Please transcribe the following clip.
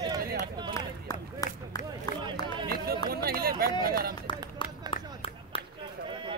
पहले हाथ को बंद कर दिया। एक तो फोन ना हिले, बैट भागे आराम से।